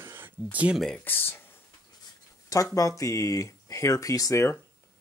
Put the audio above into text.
Gimmicks. Talked about the hair piece there.